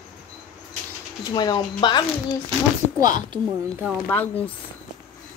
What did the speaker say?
Gente, mas é uma bagunça nosso quarto, mano. Tá uma bagunça.